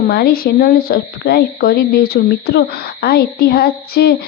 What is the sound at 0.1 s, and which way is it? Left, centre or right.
Speech, left.